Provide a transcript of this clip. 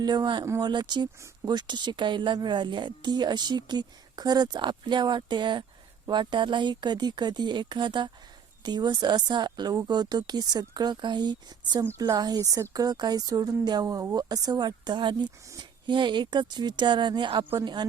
मोलाची गोष्ट शिकायला मिळाली, ती अशी की खरंच आपल्या वाट्यालाही कधी कधी एखादा दिवस असा उगवतो की सगळं काही संपलं आहे, सगळं काही सोडून द्यावं असं वाटतं आणि ह्या एकाच विचाराने आपण.